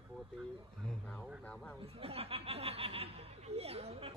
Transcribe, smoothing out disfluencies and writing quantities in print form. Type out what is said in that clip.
ปกติหนาวหนาวมากไหม